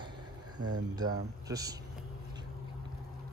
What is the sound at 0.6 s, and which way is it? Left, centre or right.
Speech, right.